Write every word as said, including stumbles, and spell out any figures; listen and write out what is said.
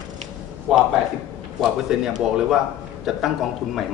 กว่า แปดสิบ กว่าเปอร์เซ็นต์เนี่ยบอกเลยว่าจะตั้งกองทุนใหม่